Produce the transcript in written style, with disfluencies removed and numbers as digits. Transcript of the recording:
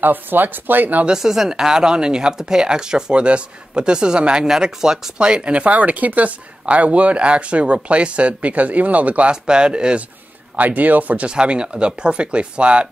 A Flexplate. Now this is an add-on and you have to pay extra for this, but this is a magnetic flex plate. And if I were to keep this, I would actually replace it because even though the glass bed is ideal for just having the perfectly flat